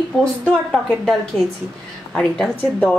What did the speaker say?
পোস্ত আর টকের ডাল খেয়েছি। আর এটা হচ্ছে।